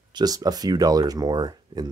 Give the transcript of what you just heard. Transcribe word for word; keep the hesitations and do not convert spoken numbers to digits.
Just a few dollars more in